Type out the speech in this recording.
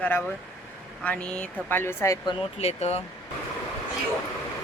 करावं. आणि इथं पालवे साहेब पण उठले तर.